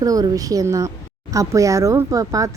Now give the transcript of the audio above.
ஒரு விஷயந்தான். அப்போ யாரோ இப்போ பார்த்து.